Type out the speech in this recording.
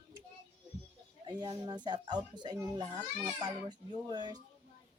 Ayan, shout out po sa inyong lahat, mga followers, viewers.